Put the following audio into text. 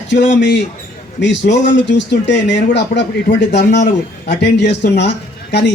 యాక్చువల్గా మీ స్లోగన్లు చూస్తుంటే నేను కూడా అప్పుడప్పుడు ఇటువంటి ధర్నాలు అటెండ్ చేస్తున్నా, కానీ.